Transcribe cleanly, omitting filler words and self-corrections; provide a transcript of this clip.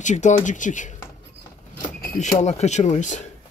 Cik daha cik cik. İnşallah kaçırmayız.